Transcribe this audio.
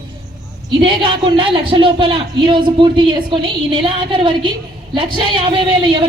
ఇదే కాకుండా 1,00,000 లోపల ఈ రోజు పూర్తి చేసుకొని ఈ నెల ఆఖరి వరకు 1,50,000 ఎవరు.